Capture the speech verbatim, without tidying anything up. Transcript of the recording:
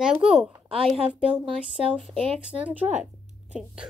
There we go. I have built myself a external drive. I think.